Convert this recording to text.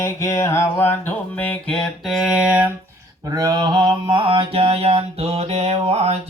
gehavatthumhi khette, bhummā cāyantu devā